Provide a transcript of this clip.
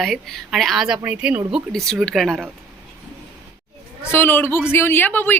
आहेत आणि आज आपण इथे नोटबुक डिस्ट्रीब्यूट करणार आहोत. सो नोटबुक्स घेऊन या बाबू.